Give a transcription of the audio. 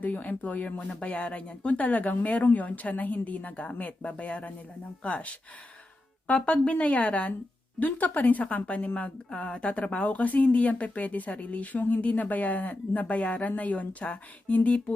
Yung employer mo na bayaran yan. Kung talagang merong 연차 na hindi nagamit, babayaran nila ng cash. Kapag binayaran, dun ka pa rin sa company magtatrabaho kasi hindi yan pwede sa release. Yung hindi nabayaran na 연차, hindi po.